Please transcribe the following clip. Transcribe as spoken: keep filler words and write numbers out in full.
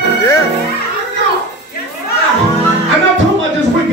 Yeah. I'm not talking about just wicked.